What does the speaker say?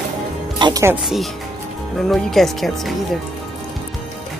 I can't see. I don't know you guys can't see either.